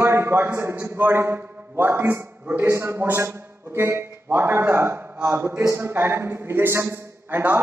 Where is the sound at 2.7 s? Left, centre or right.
Right.